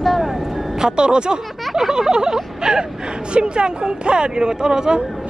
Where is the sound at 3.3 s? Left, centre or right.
Right.